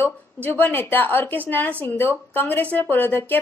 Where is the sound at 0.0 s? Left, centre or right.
Left.